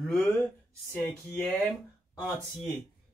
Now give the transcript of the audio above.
Le cinquième entier.